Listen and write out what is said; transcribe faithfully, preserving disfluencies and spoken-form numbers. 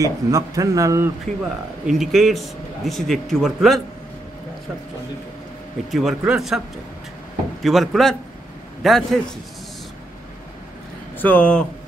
Nocturnal fever indicates this is a tubercular subject, a tubercular subject, tubercular diathesis. So.